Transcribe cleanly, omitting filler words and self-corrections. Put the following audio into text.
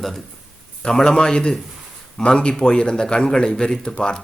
கமலமா இது? மங்கி போயிருந்த கண்களை வெறித்து பார்த்தார்.